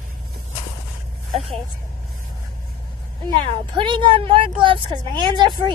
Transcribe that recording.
Okay. Now, putting on more gloves because my hands are free.